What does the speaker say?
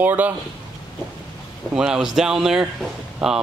Florida when I was down there.